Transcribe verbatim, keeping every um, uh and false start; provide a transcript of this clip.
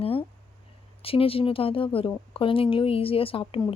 சின்ன சின்னதாக தான் வரும். குழந்தைங்களும் ஈஸியாக சாப்பிட்டு முடி.